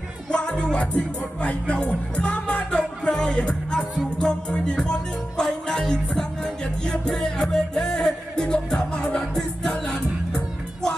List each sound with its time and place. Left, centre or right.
0.3 s music: centre